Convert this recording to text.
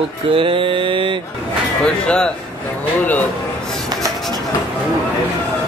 Okay. First shot. Hold up.